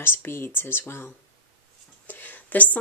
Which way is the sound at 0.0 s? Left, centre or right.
Left.